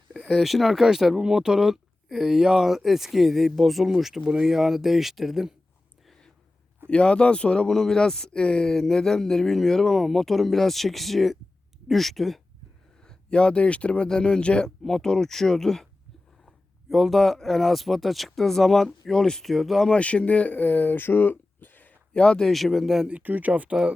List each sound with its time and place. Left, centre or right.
0.3 s speech: centre
6.9 s speech: left
7.7 s speech: centre
13.1 s speech: left
16.9 s speech: centre
19.5 s speech: centre
19.9 s speech: left
20.6 s speech: left
22.1 s speech: left
22.4 s speech: centre
23.2 s speech: right